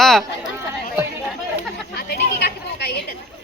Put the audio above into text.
हा. आता डिकी काकी भाऊ काय घेतात?